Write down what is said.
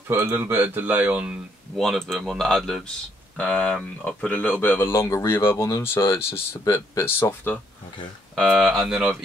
Put a little bit of delay on one of them, on the AdLibs. I put a little bit of a longer reverb on them, so it's just a bit softer. Okay. And then I've